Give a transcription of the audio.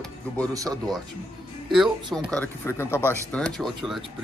do Borussia Dortmund. Eu sou um cara que frequenta bastante o Outlet.